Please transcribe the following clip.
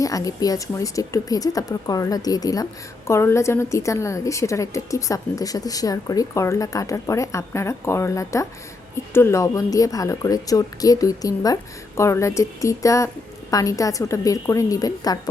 আগে পেঁয়াজ মরিচটা একটু ভেজে তারপর করলা দিয়ে দিলাম। করলা যেন তিতা না লাগে সেটার একটা টিপস আপনাদের সাথে শেয়ার করি। করলা কাটার পরে আপনারা করলাটা একটু লবণ দিয়ে ভালো করে চটকিয়ে 2-3 বার করলার যে তিতা পানিটা আছে ওটা বের করে নেবেন। তারপর।